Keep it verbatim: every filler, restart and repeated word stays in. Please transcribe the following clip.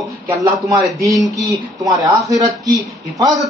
कि अल्लाह तुम्हारे दीन की, तुम्हारे आखिरत की हिफाजत।